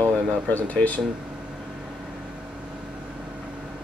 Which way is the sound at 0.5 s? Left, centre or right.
Left.